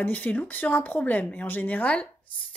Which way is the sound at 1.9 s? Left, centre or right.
Centre.